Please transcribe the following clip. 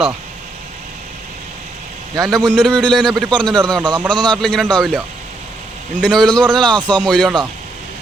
ഞാൻ എന്റെ മുന്നൊരു വീഡിയോയിൽ അതിനെപ്പറ്റി പറഞ്ഞിട്ടുണ്ടായിരുന്നു കണ്ടോ. നമ്മുടെ നാട്ടിൽ ഇങ്ങനെ ഉണ്ടാവില്ല. ഇന്ത്യൻ ഓയിൽ എന്ന് പറഞ്ഞാൽ ആസാം ഓയിൽ കണ്ടോ.